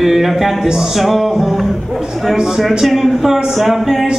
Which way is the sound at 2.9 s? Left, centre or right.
Centre.